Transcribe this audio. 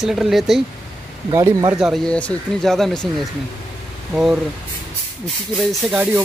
Accelerator लेते ही गाड़ी मर जा रही है, ऐसे इतनी ज़्यादा मिसिंग है इसमें, और उसी की वजह से गाड़ी।